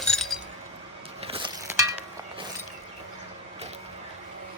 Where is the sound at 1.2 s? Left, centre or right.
Centre.